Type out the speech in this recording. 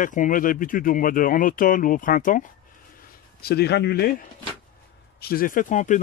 Qu'on met d'habitude au mois en automne ou au printemps. C'est des granulés. Je les ai fait tremper.